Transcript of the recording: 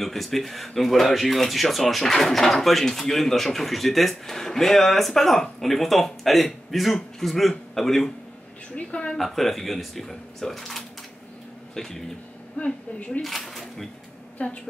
OPSP. Donc voilà, j'ai eu un t-shirt sur un champion que je ne joue pas, j'ai une figurine d'un champion que je déteste, mais c'est pas grave, on est content. Allez, bisous, pouce bleu, abonnez-vous. C'est joli quand même. Après la figurine est stylée quand même, c'est vrai. C'est vrai qu'il est mignon. Ouais, elle est jolie. Oui. Tiens, tu peux.